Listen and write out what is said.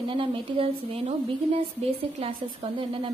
என்னென்ன மெட்டீரியல்ஸ் வேணும், பிகினர்ஸ் பேசிக் கிளாஸஸ்க்கு வந்து என்னென்ன